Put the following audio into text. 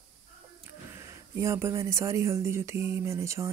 यहाँ पर मैंने सारी हल्दी जो थी मैंने छान।